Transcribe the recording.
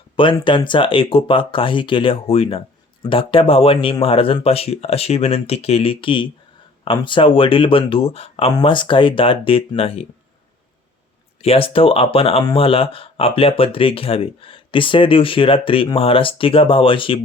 पण त्यांचा एकोपा काही केल्या होईना. धाकट्या भावांनी महाराजांपाशी अशी विनंती केली की, आमचा वडील बंधू आम्हास काही दाद देत नाही. यास्तव आपण आम्हाला आपल्या पदरी घ्यावे. तिसऱ्या दिवशी रात्री महाराज तिघा भावांशी.